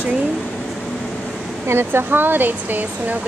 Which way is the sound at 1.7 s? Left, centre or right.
Right.